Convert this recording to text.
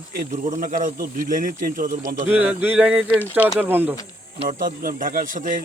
এই দুর্ঘটনার কারণে তো দুই লাইনের ট্রেন চলাচল বন্ধ আছে। দুই লাইনে ট্রেন চলাচল বন্ধ। মানে অর্থাৎ ঢাকার সাথে।